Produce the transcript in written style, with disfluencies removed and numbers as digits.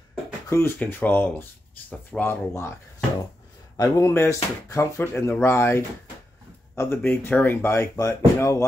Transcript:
Cruise control, just a throttle lock. So I will miss the comfort and the ride of the big touring bike, but you know what?